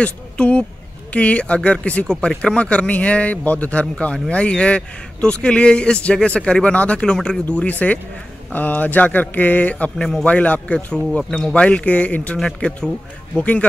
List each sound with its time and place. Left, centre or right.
0.0 s speech: left
11.1 s speech: centre
11.5 s speech: centre